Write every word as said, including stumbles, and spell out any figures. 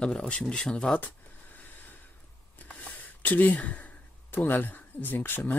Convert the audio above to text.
Dobra, osiemdziesiąt watów. Czyli tunel zwiększymy.